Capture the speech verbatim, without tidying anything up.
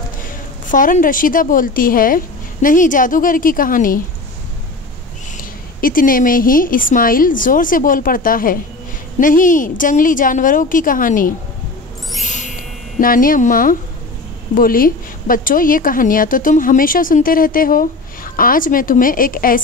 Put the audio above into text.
फ़ौरन रशीदा बोलती है, नहीं, जादूगर की कहानी। इतने में ही इस्माइल ज़ोर से बोल पड़ता है, नहीं, जंगली जानवरों की कहानी। नानी अम्मा बोली, बच्चों, ये कहानियाँ तो तुम हमेशा सुनते रहते हो, आज मैं तुम्हें एक ऐसी।